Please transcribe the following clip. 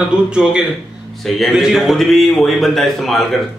दूध चो के। सही है, दूध भी वही बंदा इस्तेमाल कर।